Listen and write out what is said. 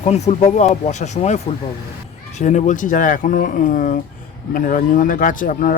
এখন ফুল পাবো, আর বর্ষার সময় ফুল পাবো। সেজন্য বলছি যারা এখনও মানে রজনীগন্ধা গাছ আপনারা।